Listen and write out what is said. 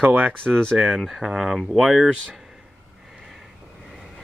Coaxes and wires.